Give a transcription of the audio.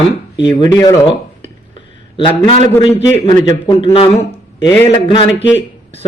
ఈ వీడియోలో లగ్నాల గురించి మనం చెప్పుకుంటున్నాము. ఏ లగ్నానికి